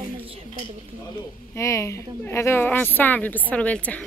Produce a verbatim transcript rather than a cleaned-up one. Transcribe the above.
إيه، هذو ensemble بالسروال تاعهم.